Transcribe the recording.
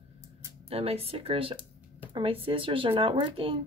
And my stickers or my scissors are not working.